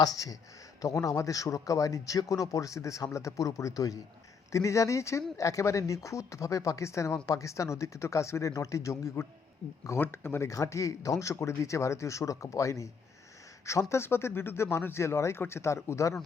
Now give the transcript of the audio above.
আসছে, তখন আমাদের সুরক্ষা বাহিনী যে কোনো পরিস্থিতি সামলাতে পুরোপুরি তৈরি। তিনি জানিয়েছেন, একেবারে নিখুঁতভাবে পাকিস্তান এবং পাকিস্তান অধিকৃত কাশ্মীরের 9টি জঙ্গি ঘাঁটি ধ্বংস করে দিয়েছে ভারতীয় সুরক্ষা বাহিনী। সন্ত্রাসবাদের বিরুদ্ধে মানুষ যে লড়াই করছে তার উদাহরণ।